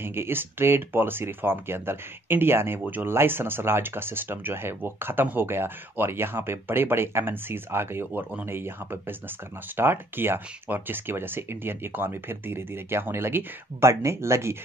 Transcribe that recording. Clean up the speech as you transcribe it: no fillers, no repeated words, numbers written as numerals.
इस trade policy reform के अंदर इंडिया ने वो जो लाइसेंस राज का सिस्टम जो है वो ख़त्म हो गया और यहाँ पे बड़े बड़े MNCs आ गए और उन्होंने यहाँ पे बिजनेस करना स्टार्ट किया और जिसकी वजह से इंडियन इकॉनमी फिर धीरे धीरे क्या होने लगी, बढ़ने लगी।